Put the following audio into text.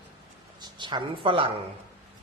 ฉันฝรั่ง